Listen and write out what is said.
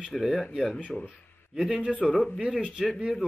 liraya gelmiş olur. Yedinci soru. Bir işçi 1